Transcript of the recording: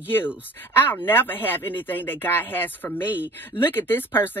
use. I'll never have anything that God has for me. Look at this person.